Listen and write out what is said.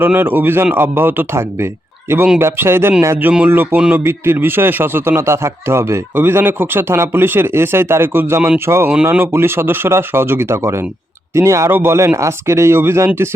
ধরনের অভিযান অব্যাহত থাকবে এবং ব্যবসায়ীদের ন্যায্য মূল্য পণ্য বিক্রির বিষয়ে সচেতনতা থাকতে হবে। অভিযানে খোকসা থানা পুলিশের এসআই তারেকুজ্জামান সহ অন্যান্য পুলিশ সদস্যরা সহযোগিতা করেন। তিনি আরও বলেন, আজকের এই অভিযানটি।